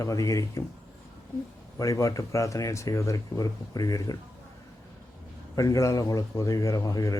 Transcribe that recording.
அதிகரிக்கும். வழிபாட்டு பிரார்த்தனைகள் செய்வதற்கு விருப்பப்படுவீர்கள். பெண்களால் உங்களுக்கு உதவிகரமாக இருக்கும்.